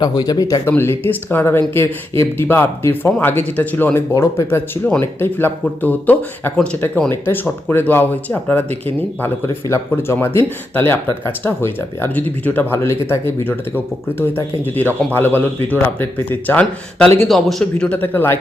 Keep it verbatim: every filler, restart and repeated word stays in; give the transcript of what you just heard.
হয়ে যাবে। এটা একদম লেটেস্ট কানাড়া ব্যাংকের এফডি বা আরডির ফর্ম। আগে যেটা ছিল অনেক বড় পেপার ছিল, অনেকটাই ফিল আপ করতে হতো, এখন সেটাকে অনেকটাই শর্ট করে দেওয়া হয়েছে। আপনারা দেখে নিন, ভালো করে ফিল আপ করে জমা দিন, তাহলে আপনার কাজটা হয়ে যাবে। আর যদি ভিডিওটা ভালো লেগে থাকে, ভিডিওটা থেকে উপকৃত হয়ে থাকেন, যদি এরকম ভালো ভালো ভিডিওর আপডেট পেতে চান, তাহলে কিন্তু অবশ্যই ভিডিওটাতে একটা লাইক।